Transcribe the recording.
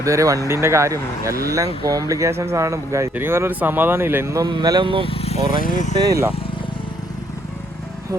ഇതുവരെ വണ്ടീന്റെ കാര്യം എല്ലാം കോംപ്ലിക്കേഷൻസ് ആണ് guys. ശരിക്കും പറഞ്ഞ ഒരു സമാധാനം ഇല്ല. ഇന്നും ഇന്നലെ ഒന്നും ഉറങ്ങിയിട്ടേ ഇല്ല.